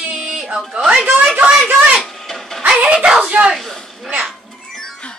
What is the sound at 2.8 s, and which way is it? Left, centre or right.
Music, right.